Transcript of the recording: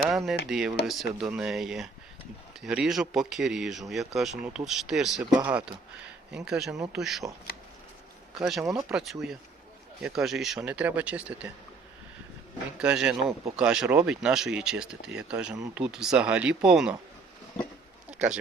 Я не дивлюся до неї. Ріжу, поки ріжу. Я кажу, ну тут штирси багато. Він каже, ну то що? Каже, воно працює. Я кажу, і що, не треба чистити? Він каже, ну поки ж робить, нащо її чистити? Я кажу, ну тут взагалі повно. Каже,